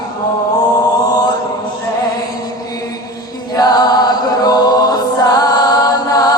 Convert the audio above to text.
Вороженьки, як роса.